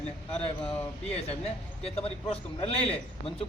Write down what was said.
અરે પીએ સાહેબને કે તમારી ક્રોસ કમ્પ્લેન લઈ લે મનસુખ.